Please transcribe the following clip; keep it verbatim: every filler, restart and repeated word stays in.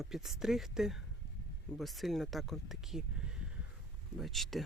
Підстригти, бо сильно так от такі, бачите,